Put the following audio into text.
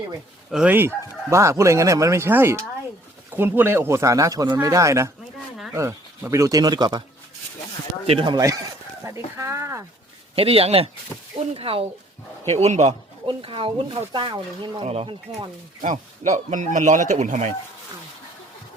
เอ้ย บ้าพูดอะไรงั้นเนี่ยมันไม่ใช่ คุณพูดอะไรโอ้โหสาธารณชนมันไม่ได้นะ ไม่ได้นะ เออมาไปดูเจนุชดีกว่าปะ เสียหายเรา เจนุชทำอะไร สวัสดีค่ะ เฮ็ดได้ยังเนี่ย อุ่นเขา เฮอุ่นบ่ อุ่นเขาอุ่นเขาเจ้านี่เห็นบ่ อ๋อเหรอ มันห่อน เอ้าแล้วมันร้อนแล้วจะอุ่นทำไม